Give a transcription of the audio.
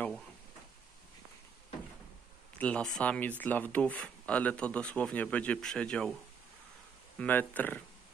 Dla samic, dla wdów, ale to dosłownie będzie przedział metr.